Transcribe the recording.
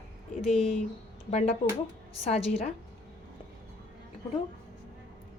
ఇది బండ పువ్వు, సాజీరా. ఇప్పుడు.